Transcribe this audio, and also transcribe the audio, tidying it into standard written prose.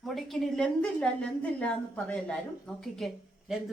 മുടിക്കിനി ലെന്തില്ല ലെന്തില്ല എന്ന് പറയെല്ലാരും. നോക്കിക്കേ, ലെന്ത്.